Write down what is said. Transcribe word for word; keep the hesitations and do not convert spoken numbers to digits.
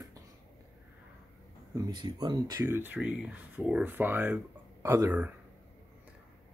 Let me see, one, two, three, four, five other.